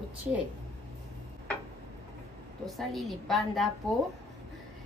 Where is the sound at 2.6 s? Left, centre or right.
Centre.